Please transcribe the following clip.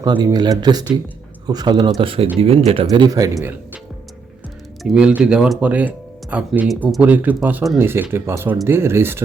আপনার ইমেল অ্যাড্রেসটি খুব সাবধানতার সহিত দিবেন, যেটা ভেরিফাইড ইমেল। ইমেলটি দেওয়ার পরে আপনি উপরে একটি পাসওয়ার্ড, নিচে একটি পাসওয়ার্ড দিয়ে রেজিস্টার।